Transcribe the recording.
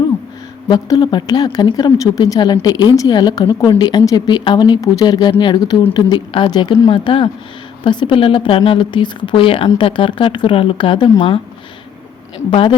భక్తుల పట్ల కనికరం చూపించాలంటే ఏం చేయాలో కనుక్కోండి అని చెప్పి అవని పూజారి గారిని అడుగుతూ ఉంటుంది. ఆ జగన్మాత పసిపిల్లల ప్రాణాలు తీసుకుపోయే అంత కర్కాటకురాలు కాదమ్మా. బాధ.